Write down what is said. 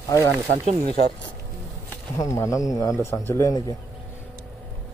అది దాంట్లో సంచి ఉంది సార్. మనం దాంట్లో సంచులేనికి.